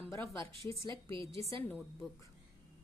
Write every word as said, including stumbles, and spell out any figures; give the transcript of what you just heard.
Number of worksheets like pages and notebook.